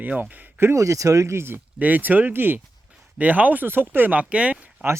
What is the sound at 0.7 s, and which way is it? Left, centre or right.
Speech, right.